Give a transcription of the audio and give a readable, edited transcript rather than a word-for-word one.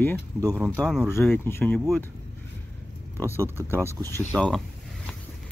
До грунта, но ржаветь ничего не будет. Просто вот как краску считала.